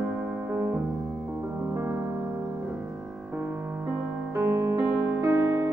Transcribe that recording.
(no speech)